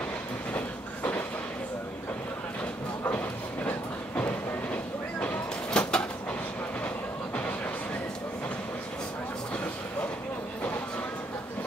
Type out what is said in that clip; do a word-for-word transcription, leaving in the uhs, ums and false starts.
(no speech)